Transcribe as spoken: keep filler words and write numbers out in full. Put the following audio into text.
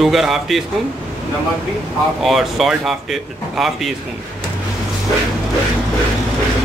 Sugar half teaspoon, नमक भी half और salt half half teaspoon.